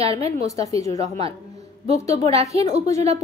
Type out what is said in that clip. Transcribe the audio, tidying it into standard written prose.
Chairman Mostafizur Rahman. বক্তব্য রাখেন উপজেলা।